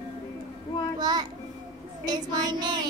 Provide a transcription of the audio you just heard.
What is my name?